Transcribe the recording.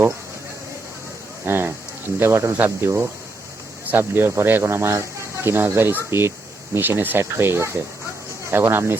হ্যাঁ, inter button চাপ দিব। চাপ দেওয়ার পরে এখন আমার 3000 স্পিড মেশিনে সেট হয়ে গেছে। এখন আপনি